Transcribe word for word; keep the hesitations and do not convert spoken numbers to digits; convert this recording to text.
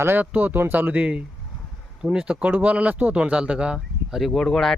झाला तो तोंड चालू दे. तू नुसतं कडू बोलायलाच तो तोंड चालतं का? अरे गोड गोड.